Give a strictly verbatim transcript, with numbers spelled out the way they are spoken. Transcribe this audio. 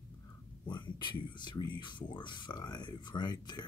One, two, three, four, five, right there.